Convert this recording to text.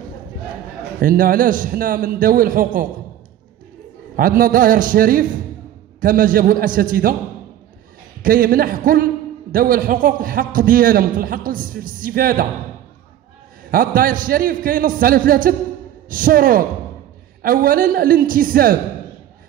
إن علاش حنا من ذوي الحقوق عندنا ظاهر الشريف كما جابوا الأساتذة كيمنح كل ذوي الحقوق الحق ديالهم في الحق في الاستفادة. هذا الظاهر الشريف كينص على ثلاثة شروط. أولا الانتساب.